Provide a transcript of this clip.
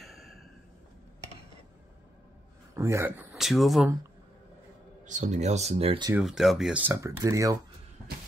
We got two of them. Something else in there too. That'll be a separate video.